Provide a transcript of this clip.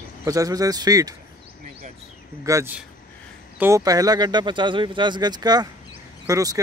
50-50 feet नहीं, गज। तो वो पहला गड्ढा 50 बाई 50 गज का, फिर उसके।